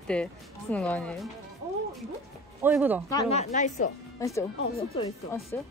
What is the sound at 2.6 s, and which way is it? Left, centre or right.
Speech, centre.